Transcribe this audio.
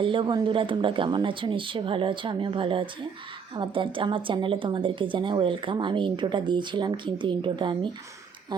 Hello বন্ধুরা, তোমরা কেমন আছো? নিশ্চয়ই ভালো আছো, আমিও ভালো আছি। আমার চ্যানেলে তোমাদেরকে জানাই welcome. আমি ইন্ট্রোটা দিয়েছিলাম, কিন্তু ইন্ট্রোটা আমি